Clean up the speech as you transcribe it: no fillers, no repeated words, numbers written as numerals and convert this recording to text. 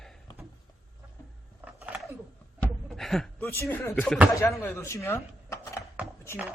놓치면은 처음부터 다시 하는 거예요. 놓치면.